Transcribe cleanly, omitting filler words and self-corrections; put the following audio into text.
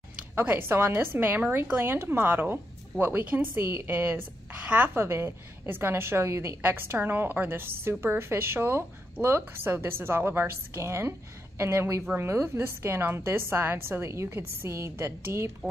Okay, so on this mammary gland model, what we can see is half of it is going to show you the external or the superficial look. So this is all of our skin. And then we've removed the skin on this side so that you could see the deep